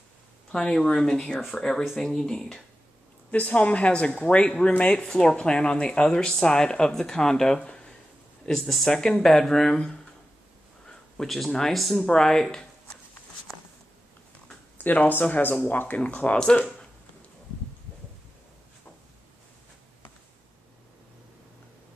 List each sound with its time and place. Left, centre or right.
0.5 s speech: centre
3.3 s speech: left
5.0 s speech: centre
8.5 s speech: centre
12.0 s speech: centre
14.8 s speech: left
16.0 s speech: left